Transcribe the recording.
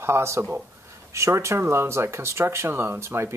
Possible. Short-term loans like construction loans might be